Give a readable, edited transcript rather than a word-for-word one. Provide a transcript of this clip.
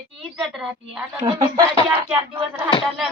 इज्जत राहते. आता तुम्ही 4-4 दिवस राहता.